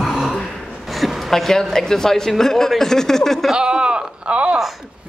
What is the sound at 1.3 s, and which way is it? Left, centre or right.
A woman's voice, centre.